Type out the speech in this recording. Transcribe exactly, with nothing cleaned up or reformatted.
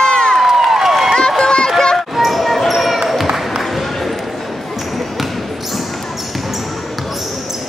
That's the way, Jeff.